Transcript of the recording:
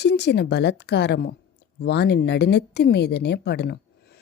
బలత్కారము వాని నడినెత్తి మీదనే పడును.